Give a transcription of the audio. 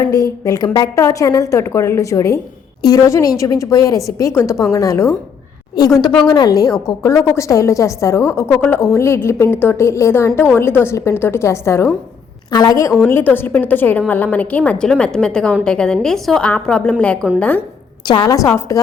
అండి, welcome back to our channel తోటికోడళ్ళు జోడి. ఈరోజు నేను చూపించబోయే రెసిపీ గుంత పొంగనాలు. ఈ గుంత పొంగనాల్ని ఒక్కొక్కళ్ళు ఒక్కొక్క స్టైల్లో చేస్తారు. ఒక్కొక్కళ్ళు ఓన్లీ ఇడ్లీ పిండితోటి, లేదు అంటే ఓన్లీ దోశల పిండితోటి చేస్తారు. అలాగే ఓన్లీ దోశల పిండితో చేయడం వల్ల మనకి మధ్యలో మెత్త మెత్తగా ఉంటాయి కదండి. సో ఆ ప్రాబ్లం లేకుండా చాలా సాఫ్ట్గా